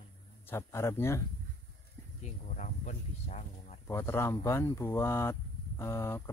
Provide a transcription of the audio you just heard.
Cap Arabnya. Iki nggo ramban bisa, nggo ngarep. Buat ramban, buat.